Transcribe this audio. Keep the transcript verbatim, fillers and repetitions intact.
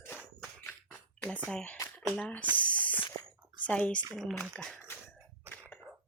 Alas, alas sais ng umaga.